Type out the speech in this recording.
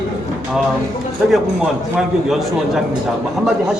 세계공무원 중앙교육연수원장입니다. 뭐 한마디 하시.